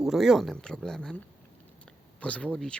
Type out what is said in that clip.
Urojonym problemem, pozwolić.